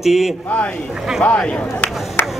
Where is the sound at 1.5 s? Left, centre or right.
Left.